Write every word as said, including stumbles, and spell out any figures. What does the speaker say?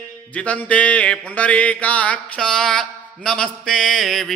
జితంతే పుండరీకాక్ష నమస్తే.